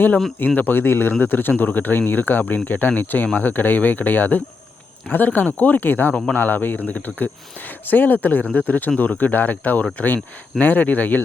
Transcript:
சேலம் இந்த பகுதியிலிருந்து திருச்செந்தூருக்கு ட்ரெயின் இருக்கா அப்படின்னு கேட்டால் நிச்சயமாக கிடையவே கிடையாது. அதற்கான கோரிக்கை தான் ரொம்ப நாளாகவே இருந்துக்கிட்டு இருக்குது. சேலத்தில் இருந்து திருச்செந்தூருக்கு டைரெக்டாக ஒரு ட்ரெயின், நேரடி ரயில்.